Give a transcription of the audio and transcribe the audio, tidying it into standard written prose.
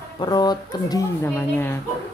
Perut kendi namanya.